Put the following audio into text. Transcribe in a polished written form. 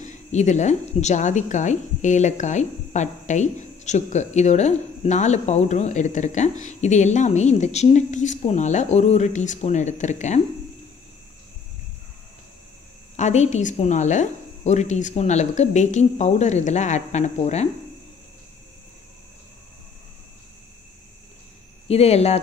இதில் ஜாதிக்காய், ஏலக்காய், பட்டை, சுக்கு இதோட 4 பவுடரும் எடுத்திருக்கேன். இது எல்லாமே இந்த சின்ன டீஸ்பூனால் ஒரு ஒரு டீஸ்பூன் எடுத்திருக்கேன். அதே டீஸ்பூனால் ஒரு டீஸ்பூன் அளவுக்கு பேக்கிங் பவுடர் இதில் ஆட் பண்ண போகிறேன். இதை எல்லா